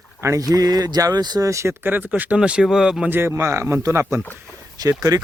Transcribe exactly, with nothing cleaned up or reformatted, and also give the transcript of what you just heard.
आणि हे ज्यावेळेस शेतकऱ्याचं कष्ट नशीब म्हणजे मा- म्हणतो ना आपण शेतकरी.